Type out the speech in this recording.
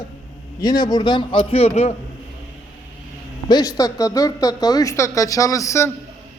Yine buradan atıyordu. 5 dakika, 4 dakika, 3 dakika çalışsın.